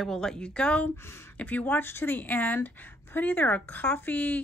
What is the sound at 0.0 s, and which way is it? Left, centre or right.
Speech, centre.